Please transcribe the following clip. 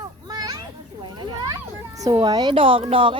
สวยดอกดอก